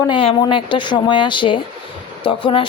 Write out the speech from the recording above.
এমন একটা সময় আসে তখন আর।